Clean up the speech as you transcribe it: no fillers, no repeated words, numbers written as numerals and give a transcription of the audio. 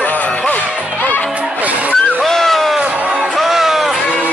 Ho, ho, ho, ho.